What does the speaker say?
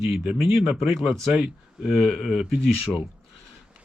Підійде. Мені, наприклад, цей підійшов.